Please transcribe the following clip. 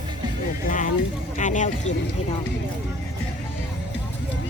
ลูกหลานหาแนวกินพี่น้อง